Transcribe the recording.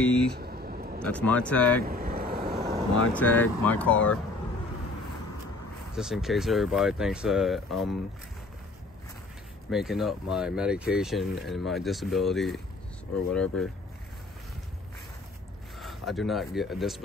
That's my tag, my car. Just in case everybody thinks that I'm making up my medication and my disability or whatever. I do not get a disability.